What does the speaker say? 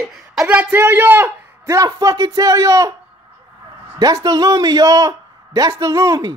Did I tell y'all? Did I fucking tell y'all? That's the Lumi, y'all. That's the Lumi.